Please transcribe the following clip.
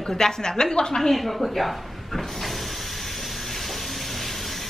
Because that's enough. Let me wash my hands real quick, y'all.